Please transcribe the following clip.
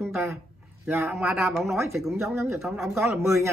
Chúng ta. Và ông Adam ông nói thì cũng giống giống vậy thôi, ông có là 10.000.